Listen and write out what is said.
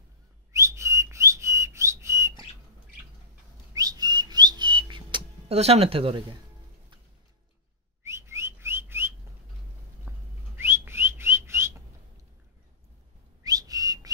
এত সামনে থেকে ধরে কে?